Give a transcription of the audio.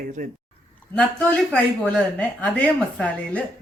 നത്തോലി fry പോലെ തന്നെ അതേ മസാലയിൽ.